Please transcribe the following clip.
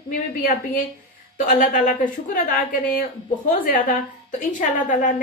में भी आप पिएँ तो अल्लाह ताला का शुक्र अदा करें बहुत ज़्यादा। तो इंशाअल्लाह ताला।